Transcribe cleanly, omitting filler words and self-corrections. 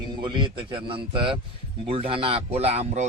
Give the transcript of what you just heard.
हिंगोली, त्याच्यानंतर बुलढाणा, अकोला, अमरावती.